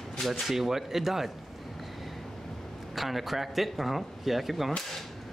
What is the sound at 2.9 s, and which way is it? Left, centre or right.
Speech, centre.